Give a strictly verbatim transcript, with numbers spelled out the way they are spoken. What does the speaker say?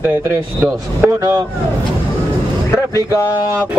De tres, dos, uno. Réplica.